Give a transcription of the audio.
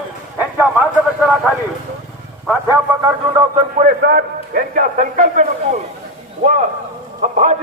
यांच्या मार्गदर्शनाखाली प्राध्यापक अर्जुनराव तनपुरे सर यांच्या संकल्पनेतून व संभाजी.